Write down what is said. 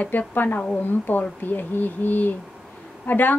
Pek pan a om pawlpi ahi hi. A dang.